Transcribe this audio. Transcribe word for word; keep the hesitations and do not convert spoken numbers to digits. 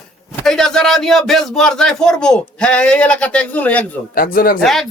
এইটা যারা নিয়ে বেচবো আর যাই পড়বো, হ্যাঁ, এই এলাকাতে একজন একজন একজন একজন। এক।